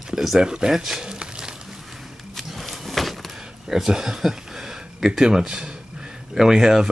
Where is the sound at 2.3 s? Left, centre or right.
Centre.